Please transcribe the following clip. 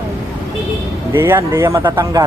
Hindi yan matatanggal.